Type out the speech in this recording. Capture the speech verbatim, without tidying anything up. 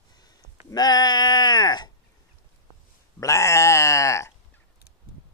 Meh. Blah.